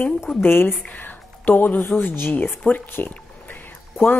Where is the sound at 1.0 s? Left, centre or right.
Left.